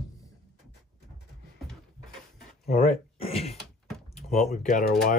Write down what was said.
All right. Well, we've got our wire.